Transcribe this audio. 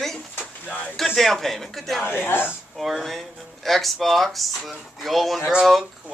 Nice. Good down payment. Good down payment. Or maybe Xbox, the old one broke.